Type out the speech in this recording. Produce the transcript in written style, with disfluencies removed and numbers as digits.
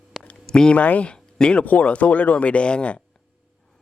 มีไหมเลี้ยงหลบคู่ต่อสู้แล้วโดนใบแดงอ่ะ